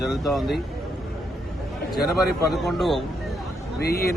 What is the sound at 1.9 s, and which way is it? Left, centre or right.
Speech, centre.